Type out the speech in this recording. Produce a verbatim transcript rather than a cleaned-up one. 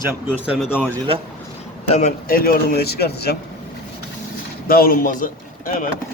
Göstermek amacıyla hemen el yordamıyla çıkartacağım. Davlumbazı hemen.